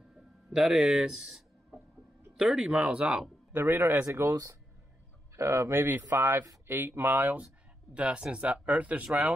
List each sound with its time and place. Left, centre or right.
0.1 s speech: centre
3.5 s speech: right
4.0 s speech: right
7.9 s speech: centre